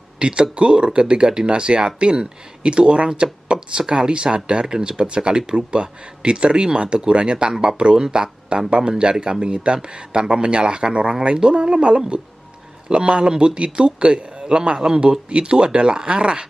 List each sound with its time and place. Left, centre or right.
0.2 s speech: right